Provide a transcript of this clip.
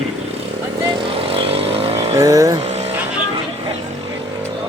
Ee.